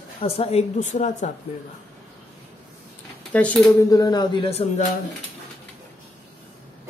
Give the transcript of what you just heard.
असा एक दुसरा चाप मिळवा. त्या शिरोबिंदूला नाव दिलं समजा.